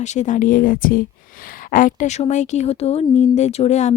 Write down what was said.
পাশে দাঁড়িয়ে গেছে। একটা সময় কি হতো, নিন্দের জোরে আমি।